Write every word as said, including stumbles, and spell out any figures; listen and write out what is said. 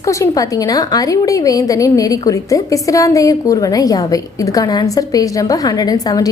Question பார்த்தீங்கன்னா, அறிவுடை வேந்தனின் நெறி குறித்து பிசிராந்தையர் கூறுவன யாவை? இதுக்கான answer page number hundred and seventy.